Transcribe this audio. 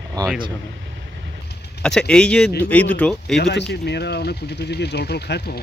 আচ্ছা। এইরকম। আচ্ছা, এই যে এই দুটো মেয়েরা অনেক পুজো টুজো দিয়ে জল টল খায় তো।